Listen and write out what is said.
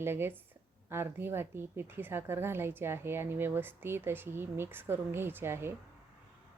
लगेच अर्धी वाटी पिठी साखर घालायची आहे आणि व्यवस्थित अशी ही मिक्स करून घ्यायची आहे.